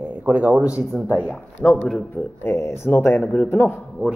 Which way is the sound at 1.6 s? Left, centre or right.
Centre.